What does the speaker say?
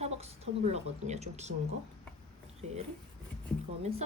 스타벅스 텀블러거든요. 좀 긴 거. 그래서 얘를 넣으면.